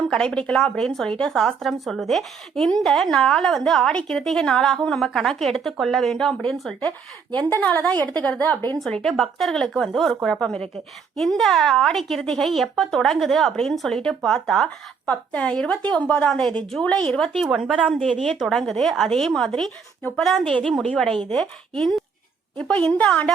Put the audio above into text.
கடைபிடிக்கலாம் அப்படின்னு சொல்லிட்டு சாஸ்திரம் சொல்லுது. இந்த நாளை வந்து ஆடி கிருத்திகை நாளாகவும் நம்ம கணக்கு எடுத்துக்கொள்ள வேண்டும் அப்படின்னு சொல்லிட்டு எந்த நாளை தான் எடுத்துக்கிறது அப்படின்னு சொல்லிட்டு பக்தர்களுக்கு வந்து ஒரு குழப்பம் இருக்கு. இந்த ஆடி கிருத்திகை எப்போ தொடங்குது அப்படின்னு சொல்லிட்டு பார்த்தா 29ஆம் தேதி, ஜூலை 29ஆம் தேதியே தொடங்குது. அதே மாதிரி 30ஆம் தேதி முடிவடையுது. இப்போ இந்த ஆண்டு.